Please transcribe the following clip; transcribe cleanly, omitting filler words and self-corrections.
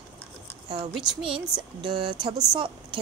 Which means the table salt